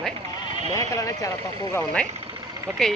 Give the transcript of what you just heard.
ఉన్నాయి. మేకలు అనేవి చాలా తక్కువగా ఉన్నాయి. ఓకే.